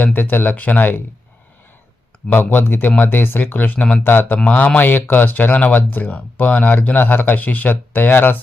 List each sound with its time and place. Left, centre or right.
0.0 s speech: left
2.3 s speech: left
4.4 s speech: left
4.9 s speech: left